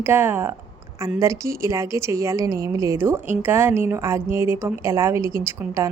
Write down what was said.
ఇంకా అందరికీ ఇలాగే చెయ్యాలని ఏమి లేదు. ఇంకా నేను ఆగ్నేయ దీపం ఎలా వెలిగించుకుంటాను.